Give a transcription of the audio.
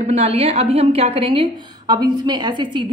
बना लिया है। अभी हम क्या करेंगे, अब इसमें ऐसे सीधी।